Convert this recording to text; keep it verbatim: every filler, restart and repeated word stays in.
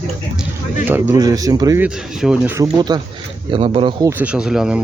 Так, друзі, всім привіт. Сьогодні субота. Я на барахолці, зараз глянемо.